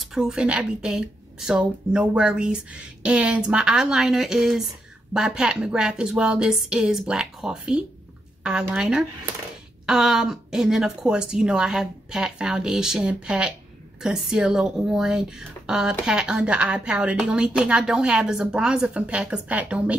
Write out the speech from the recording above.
Proof and everything, so no worries. And my eyeliner is by Pat McGrath as well. This is Black Coffee eyeliner. And then of course, you know, I have Pat foundation, Pat concealer on, Pat under eye powder. The only thing I don't have is a bronzer from Pat, because Pat don't make